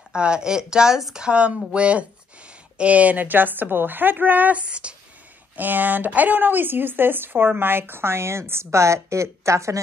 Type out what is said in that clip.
It does come with an adjustable headrest, and I don't always use this for my clients, but it